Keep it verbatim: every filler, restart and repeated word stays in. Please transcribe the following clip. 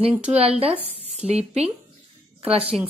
To elders, sleeping, crushing.